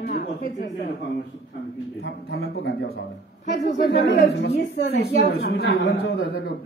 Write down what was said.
如果是军队的话，是他们军队。他们不敢调查的。派出所他没有及时来调查。市委书记，温州的这个。